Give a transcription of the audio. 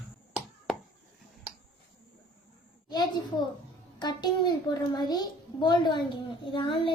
AG4 cutting wheel போடுற மாதிரி bolt வாங்கிக்கோங்க. இது ஆன்லைன்.